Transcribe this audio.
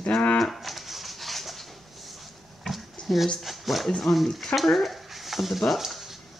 That. Here's what is on the cover of the book.